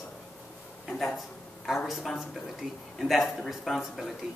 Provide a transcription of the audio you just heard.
And that's our responsibility, and that's the responsibility.